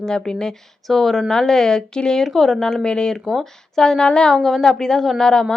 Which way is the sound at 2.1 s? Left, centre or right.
Centre.